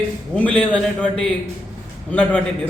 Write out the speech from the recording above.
భూమి లేదనేటువంటి ఉన్నటువంటి.